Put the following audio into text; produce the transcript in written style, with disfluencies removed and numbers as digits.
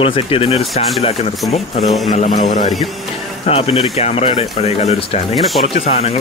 Set ചെയ്തതിനെ ഒരു സ്റ്റാൻഡിലാക്കി നിർത്തുമ്പം അത് നല്ല മനോഹരമായിരിക്കും. പിന്നെ ഒരു ക്യാമറയുടെ പഴയകാല ഒരു സ്റ്റാൻഡ്. ഇങ്ങനെ കുറച്ച് സാധനങ്ങൾ.